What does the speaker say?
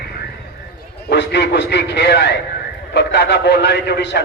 कुस्ती कुस्ती खेळ आहे. फक्त आता बोलणारी तेवढी.